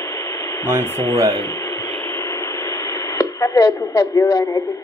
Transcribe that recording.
940. Canadair 250 and